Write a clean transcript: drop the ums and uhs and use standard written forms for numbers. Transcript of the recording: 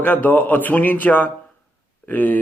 Do odsłonięcia.